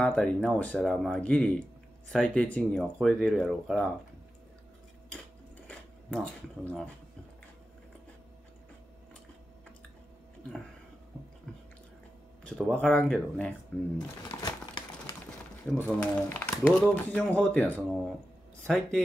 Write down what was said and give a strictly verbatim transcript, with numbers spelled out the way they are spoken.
あたりに直したら、まあギリ最低賃金は超えてるやろうから、まあそのちょっとわからんけどね。うん。でもその労働基準法っていうのはその最低。